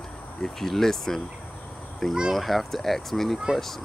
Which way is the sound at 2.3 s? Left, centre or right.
Centre.